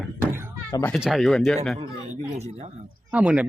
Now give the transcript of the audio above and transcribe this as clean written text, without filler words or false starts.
สบายใจอยู่กันเยอะนะ ผมก็อยู่จังซี่แหล้ว อ้าว มื้อนี้